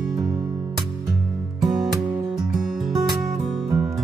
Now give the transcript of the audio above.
(no speech)